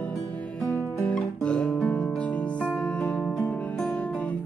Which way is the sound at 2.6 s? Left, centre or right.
Centre.